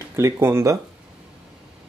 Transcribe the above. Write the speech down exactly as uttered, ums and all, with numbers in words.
Click on the